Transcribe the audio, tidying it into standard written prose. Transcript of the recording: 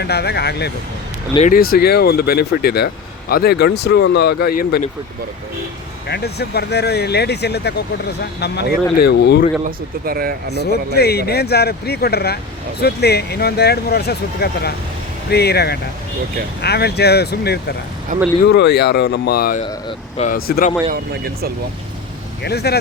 ಆದಾಗ ಆಗಲೇಬೇಕು. ಲೇಡೀಸ್ಗೆ ಒಂದು ಬೆನಿಫಿಟ್ ಇದೆ, ಅದೇ ಗಂಡಸರು ಅನ್ನೋವಾಗ ಏನು ಬೆನಿಫಿಟ್ ಬರುತ್ತೆ? ಗಂಡಸು ಬರ್ದೇ ಇರೋ ಲೇಡೀಸ್ ಎಲ್ಲ ತಗೊಕೊಟ್ರು ಸರ್ ನಮ್ಮ ಮನೆಗೆ. ಅವರಲ್ಲಿ ಊರಿಗೆಲ್ಲ ಸುತ್ತಾರೆ ಅನ್ನೋ ಥರ ಎಲ್ಲ. ಸುತ್ತಲಿ ಇನ್ನೇನು ಸರ್, ಫ್ರೀ ಕೊಟ್ರ ಸುತ್ತಲಿ ಇನ್ನೊಂದು 2-3 ವರ್ಷ ಸುತ್ಕೋತಾರ ಫ್ರೀ ಇರೋ ಗಂಟ. ಆಮೇಲೆ ಸುಮ್ಮನೆ ಇರ್ತಾರ. ಆಮೇಲೆ ಇವರು ಯಾರು, ನಮ್ಮ ಸಿದ್ದರಾಮಯ್ಯ ಅವ್ರನ್ನ ಗೆಲ್ಸಲ್ವಾ? ಗೆಲ್ಲಿಸ್ತಾರ.